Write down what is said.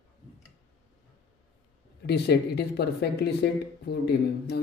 It is set, it is perfectly set 40 mm. Now.